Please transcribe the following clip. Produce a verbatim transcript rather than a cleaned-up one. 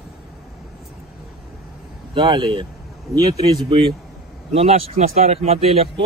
Далее, нет резьбы. На наших, на старых моделях.